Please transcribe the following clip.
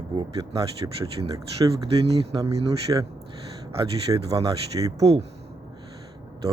Było 15,3 w Gdyni na minusie, a dzisiaj 12,5. To